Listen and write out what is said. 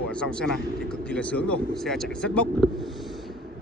Của dòng xe này thì cực kỳ là sướng rồi, xe chạy rất bốc.